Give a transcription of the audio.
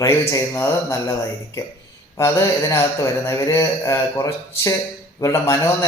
Drive ചെയ്യുന്നത് നല്ലതായിരിക്കും. അപ്പം അത് ഇതിനകത്ത് വരുന്ന ഇവർ കുറച്ച് ഇവരുടെ മനോനില.